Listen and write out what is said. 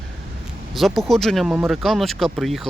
За походженням американочка приїхала.